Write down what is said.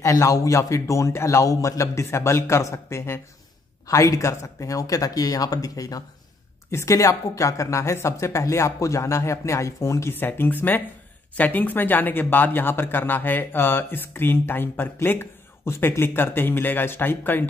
Allow या फिर don't allow, मतलब डिसेबल कर सकते हैं, हाइड कर सकते हैं, ओके, ताकि ये यहाँ पर दिखे ही ना। इसके लिए आपको क्या करना है, सबसे पहले आपको जाना है अपने आईफोन की सेटिंग्स में। सेटिंग्स में जाने के बाद यहाँ पर करना है स्क्रीन टाइम पर क्लिक। उस पर क्लिक करते ही मिलेगा इस टाइप का।